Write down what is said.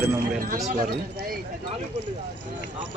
Memorial bulls వారి.